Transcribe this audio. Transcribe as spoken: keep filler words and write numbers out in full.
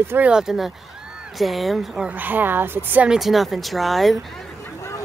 Three left in the game, or half. It's seventy-two nothing Tribe.